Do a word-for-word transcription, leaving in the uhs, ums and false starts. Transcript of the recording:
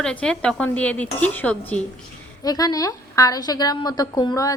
করেছে তখন দিয়ে দিচ্ছি সবজি। এখানে আড়াইশো গ্রাম মতো কুমড়ো।